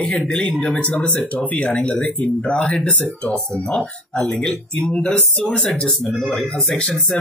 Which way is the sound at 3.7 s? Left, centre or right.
Centre.